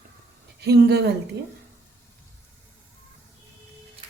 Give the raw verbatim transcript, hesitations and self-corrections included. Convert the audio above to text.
हिंग घालते.